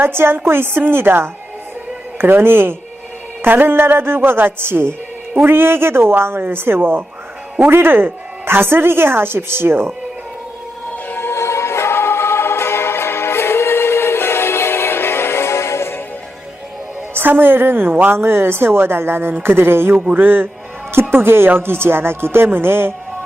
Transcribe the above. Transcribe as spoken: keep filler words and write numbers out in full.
받지 않고 있습니다. 그러니 다른 나라들과 같이 우리에게도 왕을 세워 우리를 다스리게 하십시오. 사무엘은 왕을 세워달라는 그들의 요구를 기쁘게 여기지 않았기 때문에.